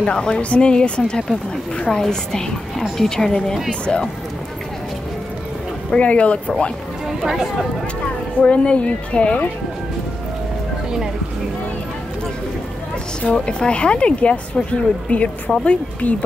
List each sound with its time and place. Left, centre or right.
0.0 s a woman's voice: left
5.9 s a woman's voice: left
7.1 s speech: centre
8.4 s speech: left
13.2 s a woman's voice: left